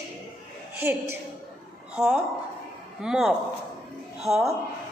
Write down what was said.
Hit, hop, mop, hop.